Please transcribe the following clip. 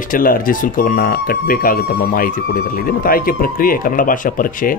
ಎಷ್ಟೆಲ್ಲ ಅರ್ಜಿ ಶುಲ್ಕವನ್ನು ಕಟ್ಟಬೇಕಾಗುತ್ತಂಬ ಮಾಹಿತಿ ಕೂಡ ಇದರಲ್ಲಿದೆ. ಮತ್ತು ಆಯ್ಕೆ ಪ್ರಕ್ರಿಯೆ, ಕನ್ನಡ ಭಾಷಾ ಪರೀಕ್ಷೆ.